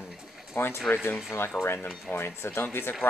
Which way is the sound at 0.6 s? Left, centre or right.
Left.